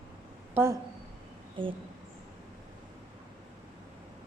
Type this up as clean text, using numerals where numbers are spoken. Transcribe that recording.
เป เป็ด